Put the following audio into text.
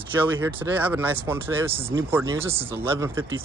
Joey here today. I have a nice one today. This is Newport News. This is 1153.